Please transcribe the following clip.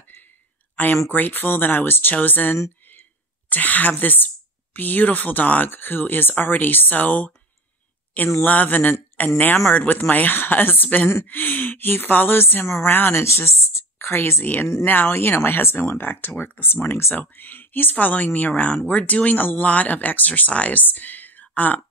I am grateful that I was chosen to have this beautiful dog who is already so in love and enamored with my husband. He follows him around. It's just crazy. And now, you know, my husband went back to work this morning, so he's following me around. We're doing a lot of exercise.